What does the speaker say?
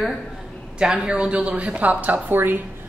Down here we'll do a little hip hop top 40.